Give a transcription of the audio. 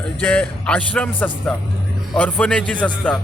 जे आश्रम्स आसता, ऑर्फनेजीस आसता.